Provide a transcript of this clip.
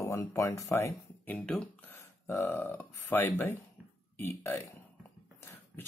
1.5 into 5 by EI, which